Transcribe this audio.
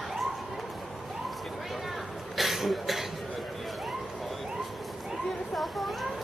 Do you have a cell phone?